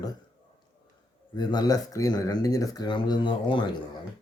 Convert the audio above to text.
ഇത് നല്ല സ്ക്രീനാണ്, 2 ഇഞ്ചിന്റെ സ്ക്രീൻ. നമുക്കിതൊന്ന് ഓണാക്കി നോക്കാം.